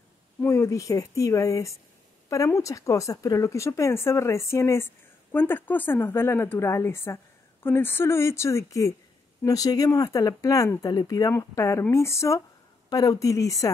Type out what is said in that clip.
Muy digestiva es para muchas cosas, pero lo que yo pensaba recién es cuántas cosas nos da la naturaleza con el solo hecho de que nos lleguemos hasta la planta, le pidamos permiso para utilizar.